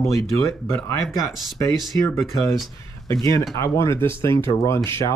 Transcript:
Do it, but I've got space here because, again, I wanted this thing to run shallow.